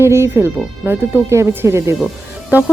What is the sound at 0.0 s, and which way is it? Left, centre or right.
Speech, right.